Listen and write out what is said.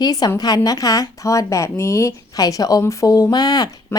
ที่สำคัญนะคะ ทอดแบบนี้ไข่ชะอมฟูมาก